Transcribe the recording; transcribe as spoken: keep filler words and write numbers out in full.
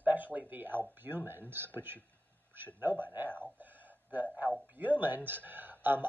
Especially the albumins, which you should know by now, the albumins um,